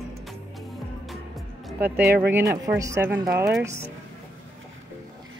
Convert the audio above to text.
But they are ringing up for $7.